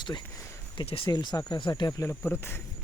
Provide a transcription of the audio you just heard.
त्याच्या सेल साकासाठी आपल्याला परत.